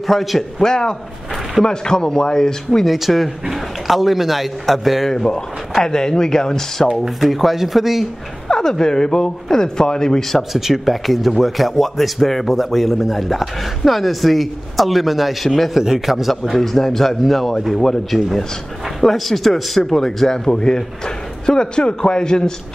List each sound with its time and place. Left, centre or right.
0.0 s a man's voice: centre
0.4 s a man's voice: centre
2.8 s a man's voice: centre
5.1 s a man's voice: left
7.2 s a man's voice: centre
8.5 s a man's voice: left
10.5 s a man's voice: centre
15.4 s a man's voice: centre
16.1 s a man's voice: centre
16.5 s a man's voice: centre
18.9 s a man's voice: centre; by 22.5 s left